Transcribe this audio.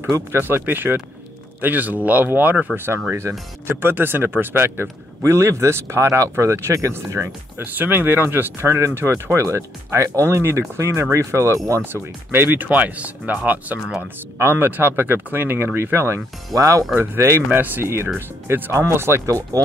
poop just like they should. They just love water for some reason. To put this into perspective, we leave this pot out for the chickens to drink. Assuming they don't just turn it into a toilet, I only need to clean and refill it once a week, maybe twice in the hot summer months. On the topic of cleaning and refilling, wow, are they messy eaters. It's almost like they'll